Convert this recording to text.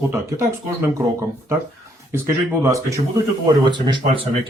Отак. І так з кожним кроком. Так? І скажіть, будь ласка, чи будуть утворюватися між пальцями